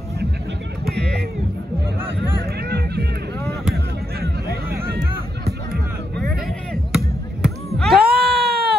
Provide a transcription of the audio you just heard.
Go!